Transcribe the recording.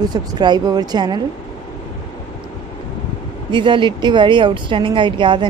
Subscribe our channel. These are little very outstanding ideas.